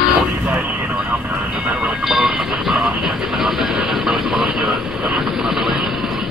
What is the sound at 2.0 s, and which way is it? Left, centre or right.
Train, centre.